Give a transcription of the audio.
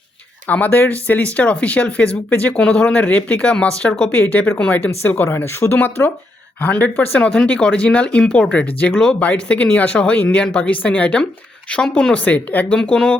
আমাদের সেলিস্টার official Facebook পেজে কোনো ধরনের replica, master copy এই টাইপের কোনো আইটেম সেল করা হয় না। শুধুমাত্র 100% authentic original imported, যেগুলো বাইরে থেকে নিয়ে আসা হয়, ইন্ডিয়ান পাকিস্তানি আইটেম, সম্পূর্ণ সেট, একদম কোনো।